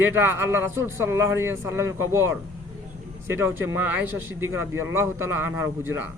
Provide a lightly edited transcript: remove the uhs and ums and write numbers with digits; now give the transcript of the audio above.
যেটা আল্লাহ রাসূল সাল্লাল্লাহু আলাইহি সাল্লামের কবর, সেটা হচ্ছে মা আয়েশা সিদ্দিকা রাদিয়াল্লাহু তাআলা আনহার হুজরা।